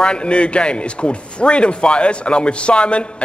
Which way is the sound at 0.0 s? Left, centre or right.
Left.